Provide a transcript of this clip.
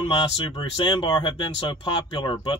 My Subaru Sambar have been so popular, but